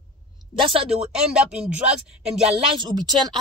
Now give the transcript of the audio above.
That's how they will end up in drugs and their lives will be turned.